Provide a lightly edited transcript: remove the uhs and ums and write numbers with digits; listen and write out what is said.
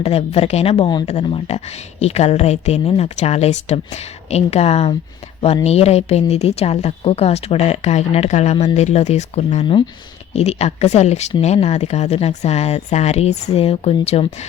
ఎవరికైనా బాగుంటుంది అనమాట. ఈ కలర్ అయితేనే నాకు చాలా ఇష్టం. ఇంకా 1 ఇయర్ అయిపోయింది ఇది. చాలా తక్కువ కాస్ట్ కూడా, కాకినాడ కళామందిర్లో తీసుకున్నాను. ఇది అక్క సెలక్షనే, నాది కాదు. నాకు శారీస్ కొంచెం.